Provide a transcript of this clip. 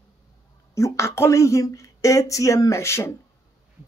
You are calling him ATM machine.